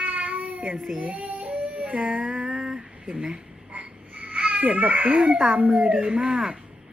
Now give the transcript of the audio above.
เปลี่ยนสี จ้า เห็นไหม เขียนแบบลื่นตามมือดีมาก